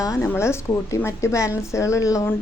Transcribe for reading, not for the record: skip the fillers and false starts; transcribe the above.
നമ്മൾ സ്കൂട്ടി മറ്റ് ബാലൻസുകൾ ഉള്ളതുകൊണ്ട്.